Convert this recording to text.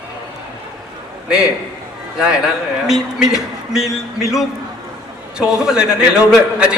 นี่ใช่นั่นเลยฮะ มีรูปโชว์ขึ้นมาเลยนะเนี่ย มีรูปด้วยอ่ะจ